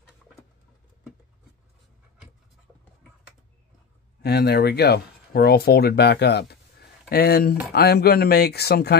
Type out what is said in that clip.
And there we go. We're all folded back up. And I am going to make some kind